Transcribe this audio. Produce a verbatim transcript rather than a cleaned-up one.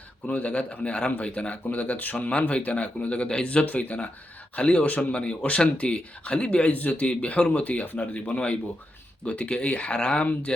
কোনো জায়গাত আপনি আরাম পাইতা না, কোনো জায়গাত সম্মান পাইতা না, কোনো জায়গাত ইজ্জত পাইতা না। খালি অসম্মানী, অশান্তি, খালি বেইজ্জতি, বেহরমতি আপনার জীবনও আইব। গতিকে এই হারাম যে।